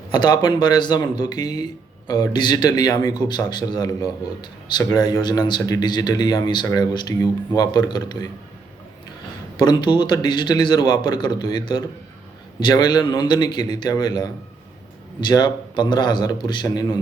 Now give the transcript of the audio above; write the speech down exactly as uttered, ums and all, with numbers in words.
आता आपण बऱ्याचदा म्हणतो की डिजिटली आम्ही खूप साक्षर झालेलो आहोत, सगळ्या योजनांसाठी डिजिटली आम्ही सगळ्या गोष्टी यू वापर करतो आहे. परंतु आता डिजिटली जर वापर करतो आहे तर ज्यावेळेला नोंदणी केली त्यावेळेला ज्या पंधरा हजार पुरुषांनी नोंदणी.